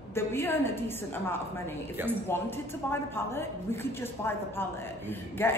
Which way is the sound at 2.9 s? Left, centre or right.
Centre.